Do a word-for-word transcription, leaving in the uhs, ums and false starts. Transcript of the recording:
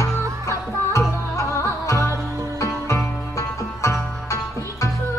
方がある。